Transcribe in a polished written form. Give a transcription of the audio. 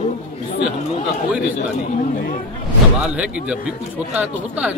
इससे हम लोगों का कोई रिश्ता नहीं है। सवाल है कि जब भी कुछ होता है तो होता है।